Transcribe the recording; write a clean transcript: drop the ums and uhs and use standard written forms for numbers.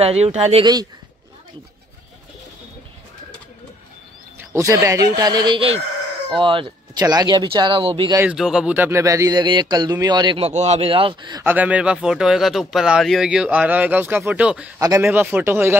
बहरी उठा ले गई, उसे बहरी उठा ले गई गाइस और चला गया बेचारा वो भी गाइस। दो कबूतर अपने बहरी ले गई, एक कलदुमी और एक मकोहा बिराग। अगर मेरे पास फोटो होएगा तो ऊपर आ रही होगी, आ रहा होएगा उसका फोटो। अगर मेरे पास फोटो होएगा।